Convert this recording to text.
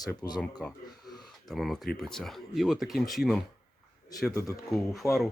Цепу замка. Там воно кріпиться. І от таким чином ще додаткову фару.